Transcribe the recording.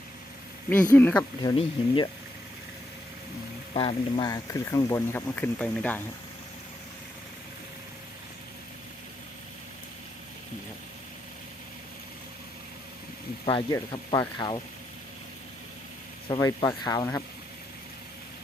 มีหินครับแถวนี้หินเยอะ ปลามันจะมาขึ้นข้างบนครับ มันขึ้นไปไม่ได้ครับ นี่ครับ มีปลาเยอะครับปลาขาว สบายปลาขาวนะครับ